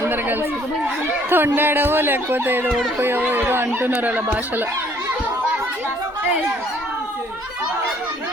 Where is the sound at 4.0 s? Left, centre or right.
Right.